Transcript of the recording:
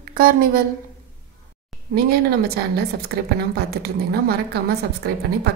Carnival. நீங்கள் என்ன நம்ம சேனலை சப்ஸ்கிரைப் பண்ணாமல் பார்த்துட்டு இருந்தீங்கன்னா மறக்காமல் சப்ஸ்கிரைப் பண்ணி.